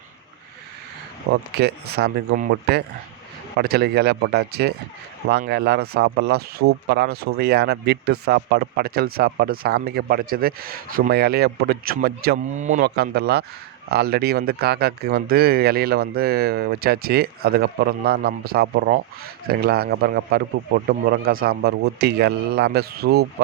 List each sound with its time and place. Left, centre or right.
1.3 s speech: right